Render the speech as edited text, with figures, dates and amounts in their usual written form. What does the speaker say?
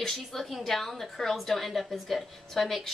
If she's looking down, the curls don't end up as good. So I make